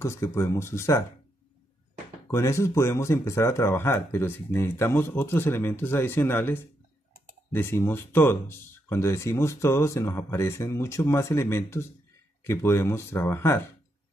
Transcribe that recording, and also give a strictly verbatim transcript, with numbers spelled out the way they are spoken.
Que podemos usar. Con esos podemos empezar a trabajar, pero si necesitamos otros elementos adicionales, decimos todos. Cuando decimos todos, se nos aparecen muchos más elementos que podemos trabajar.